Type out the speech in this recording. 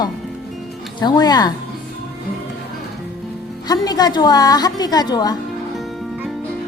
정호야, 한미가 좋아, 한비가 좋아?